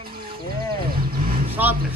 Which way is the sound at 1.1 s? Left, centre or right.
Right.